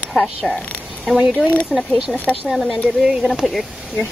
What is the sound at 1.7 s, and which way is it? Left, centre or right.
Speech, centre.